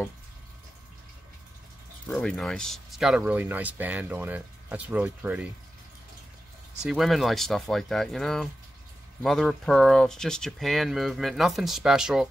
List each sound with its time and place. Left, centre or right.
2.0 s speech: centre
6.8 s speech: centre